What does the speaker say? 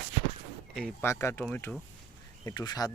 এই পাকা টমেটো একটু স্বাদ।